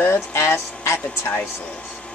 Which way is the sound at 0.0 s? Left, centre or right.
Left.